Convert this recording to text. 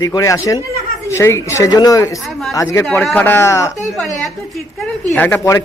করে আসেন, সেজন্য আজকের পরীক্ষাটা একটা পরীক্ষা।